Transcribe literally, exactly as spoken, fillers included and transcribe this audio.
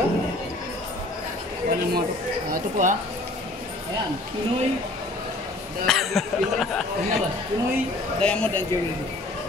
Ano mo ito? Ah, ito po ha. Ayan, Pinoy Pinoy, ano ba? Pinoy Diamond and Jewelry.